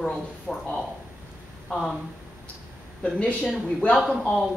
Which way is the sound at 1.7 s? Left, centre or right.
Centre.